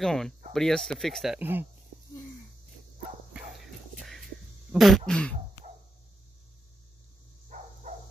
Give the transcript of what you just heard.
Going, but he has to fix that.